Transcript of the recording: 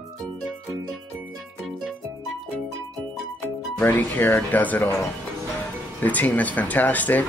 Redicare does it all. The team is fantastic.